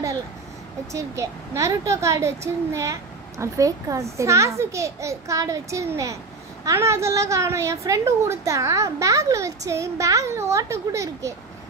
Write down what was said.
வச்சுருக்கேன். Naruto card வச்சுருந்தேன். அது ஃபேக் கார்டு தெரியுமா? சாசுகே கார்டு வச்சுருந்தேன். ஆனால் அதெல்லாம் காணோம். என் ஃப்ரெண்டு கொடுத்தான், பேக்கில் வச்சேன். பேக்கில் ஓட்டை கூட இருக்கு.